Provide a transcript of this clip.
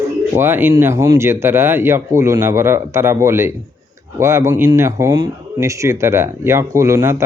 ওয়া ইন্নাহুম, যে তারা, ইয়াকুলুনা, তারা বলে, ওয়া এবং ইন্নাহুম, নিশ্চয়ই তারা, ইয়াকুলুনা।